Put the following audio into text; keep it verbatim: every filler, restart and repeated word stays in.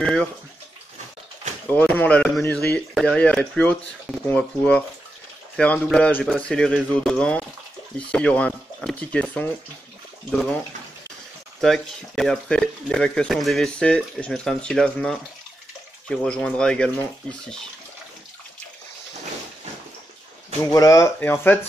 mur. Heureusement là, la menuiserie derrière est plus haute, donc on va pouvoir faire un doublage et passer les réseaux devant. Ici il y aura un, un petit caisson devant. Tac, et après l'évacuation des W C, et je mettrai un petit lave-main qui rejoindra également ici. Donc voilà, et en fait,